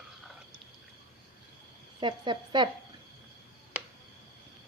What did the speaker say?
แซ่บแซ่บแซ่บ